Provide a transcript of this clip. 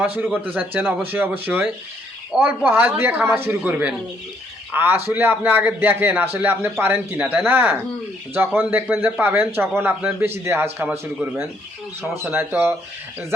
শুরু করতে চাচ্ছেন, অবশ্যই অবশ্যই অল্প হাঁস দিয়ে খামার শুরু করবেন। আসলে আপনি আগে দেখেন আসলে আপনি পারেন কিনা, তাই না? যখন দেখবেন যে পাবেন তখন আপনার বেশি দিয়ে হাঁস খামার শুরু করবেন, সমস্যা নাই। তো।